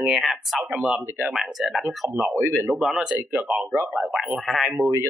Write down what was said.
Nghe 600 ohm thì các bạn sẽ đánh không nổi, vì lúc đó nó sẽ còn rớt lại khoảng 20.